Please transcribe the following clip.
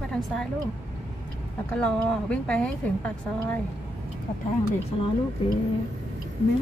มาทางซ้ายลูก แล้วก็รอวิ่งไปให้ถึงปากซอย กับทางเบรกชะลอลูกเบรกไม่